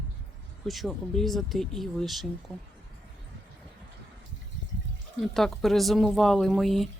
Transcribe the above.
Хочу обрізати і вишеньку. Так перезимували мої.